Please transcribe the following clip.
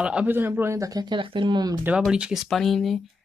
Ale aby to nebylo jen tak jaké, tak tady mám dva balíčky z Panini.